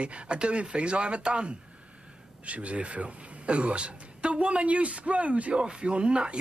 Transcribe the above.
are doing things I haven't done. She was here, Phil. Who was? The woman you screwed. You're off your nut.